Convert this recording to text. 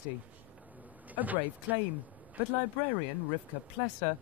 A brave claim, but librarian Rivka Plesser